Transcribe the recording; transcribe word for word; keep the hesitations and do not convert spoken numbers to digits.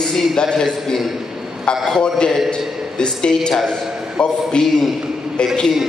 That has been accorded the status of being a king.